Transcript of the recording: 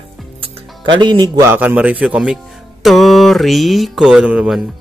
Kali ini gua akan mereview komik Toriko, teman-teman.